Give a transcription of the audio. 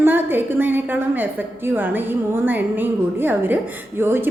എണ്ണ തേക്കുന്നതിനേക്കാളും എഫക്റ്റീവാണ് ഈ മൂന്ന് എണ്ണയും കൂടി അവർ.